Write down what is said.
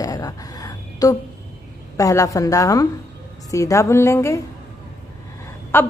जाएगा। तो पहला फंदा हम सीधा बुन लेंगे। अब।